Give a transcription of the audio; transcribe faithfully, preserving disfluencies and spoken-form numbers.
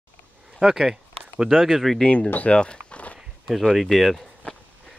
Okay, well, Doug has redeemed himself. Here's what he did.